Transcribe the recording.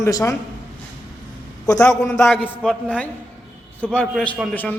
Condition, কোথাও কোনো দাগ স্পট নাই, super fresh condition.